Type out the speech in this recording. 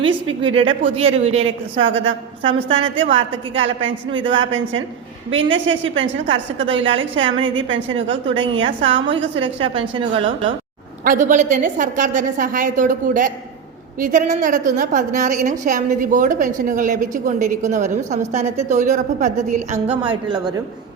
Speak വീഡിയോയുടെ പുതിയൊരു വീഡിയോയിലേക്ക് സ്വാഗതം. സംസ്ഥാനത്തെ വാർദ്ധക്യകാല പെൻഷൻ, വിധവാ പെൻഷൻ, ഭിന്നശേഷി പെൻഷൻ, കർഷക തൊഴിലാളി ക്ഷേമനിധി പെൻഷനുകൾ തുടങ്ങിയ സാമൂഹിക സുരക്ഷാ പെൻഷനുകളും അതുപോലെ തന്നെ സർക്കാർ ധനസഹായത്തോടു കൂടെ വിതരണം നടത്തുന്ന 16 ഇനം ക്ഷേമനിധി ബോർഡ് പെൻഷനുകൾ ലഭിച്ചുകൊണ്ടിരിക്കുന്നവരും സംസ്ഥാനത്തെ തൊഴിലുറപ്പ് പദ്ധതിയിൽ അംഗമായിട്ടുള്ളവരും.